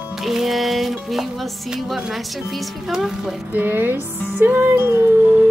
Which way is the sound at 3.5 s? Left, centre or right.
Right.